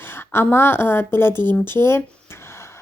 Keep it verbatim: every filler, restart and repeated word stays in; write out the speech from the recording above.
Amma ə, belə deyim ki,